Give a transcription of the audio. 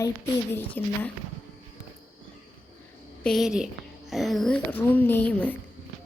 Type ചെയ്തിരിക്കുന്ന പേര്, അതായത് റൂം നെയിം.